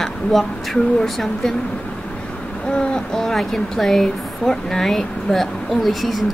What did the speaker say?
Walkthrough or something. Or I can play Fortnite, but only season.